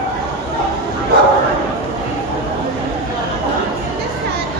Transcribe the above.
This had